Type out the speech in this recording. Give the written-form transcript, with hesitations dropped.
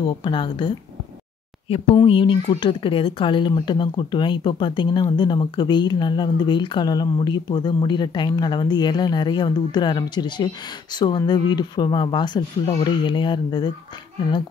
Open ஆகுது. எப்போவும் evening கூட்டுறது கிடையாது, காலையில் மட்டும்தான் கூட்டுவேன். இப்போ பார்த்திங்கன்னா வந்து நமக்கு வெயில் நல்லா வந்து வெயில் காலம்லாம் முடிய போகுது. முடிகிற டைம்னால வந்து இலை நிறைய வந்து உதிர ஆரம்பிச்சிருச்சு. ஸோ வந்து வீடு வாசல் ஃபுல்லாக ஒரே இலையாக இருந்தது. அதெல்லாம்.